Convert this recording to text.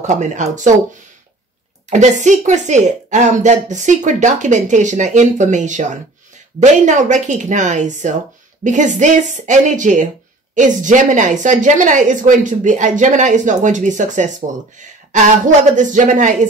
Coming out. So the secrecy, that the secret documentation and information, they now recognize, because this energy is Gemini. So Gemini is not going to be successful. Whoever this Gemini is.